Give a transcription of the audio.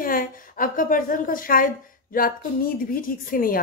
है, आपका पर्सन को शायद रात को नींद भी ठीक से नहीं।